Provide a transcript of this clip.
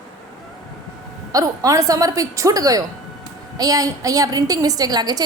અરુ અણસમર્પિત છૂટ ગયો. અહીંયા પ્રિન્ટિંગ મિસ્ટેક લાગે છે.